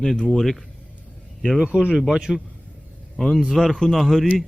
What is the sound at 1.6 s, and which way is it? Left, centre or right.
Speech, right.